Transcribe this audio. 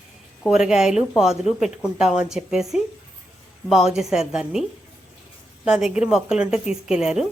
కూరగాయలు పాదులు పెట్టుకుంటామని చెప్పేసి బాగు చేశారు దాన్ని. నా దగ్గర మొక్కలుంటే తీసుకెళ్లారు.